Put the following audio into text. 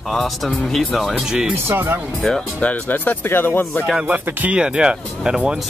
Austin Healey, no, MG. We saw that one. Yeah, that's the guy, the one the guy left the key in, yeah. And a 1.